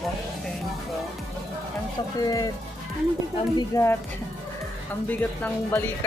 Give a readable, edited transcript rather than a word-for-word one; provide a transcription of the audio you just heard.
Back pain ko. Ang sakit. Ang bigat. Ang bigat ng balikat.